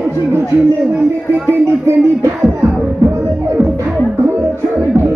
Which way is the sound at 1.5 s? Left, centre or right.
Right.